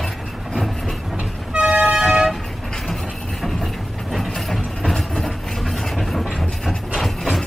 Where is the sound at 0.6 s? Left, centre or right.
Centre.